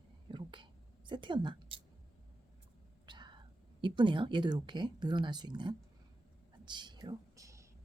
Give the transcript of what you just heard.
이렇게 세트였나? 자, 이쁘네요. 얘도 이렇게 늘어날 수 있는 같이 이렇게.